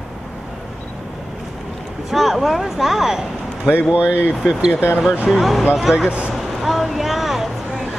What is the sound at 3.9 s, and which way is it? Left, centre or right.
Speech, right.